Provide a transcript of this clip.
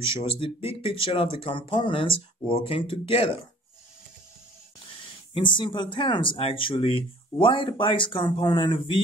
Shows the big picture of the components working together. In simple terms, actually, Widebike's component V